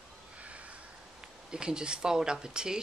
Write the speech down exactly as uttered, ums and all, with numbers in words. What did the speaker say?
You can just fold up a